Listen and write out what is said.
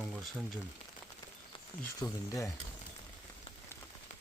곳은 좀 이쪽인데.